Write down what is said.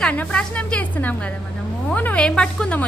అన్నప్రాసనం చేస్తున్నాం కదా మనము. నువ్వేం పట్టుకుందాం?